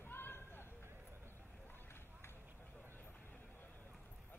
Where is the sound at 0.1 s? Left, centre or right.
Left.